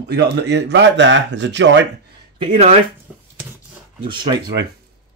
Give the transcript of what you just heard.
You got right there, there's a joint. Get your knife, go straight through.